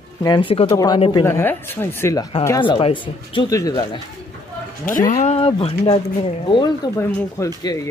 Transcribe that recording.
Nancy को तो पानी पीना है। स्पाइसी ला। हाँ, क्या लाऊं? स्पाइसी। जो तुझे लाना है। क्या भंड आदमी है। बोल तो भाई मुंह खोल के।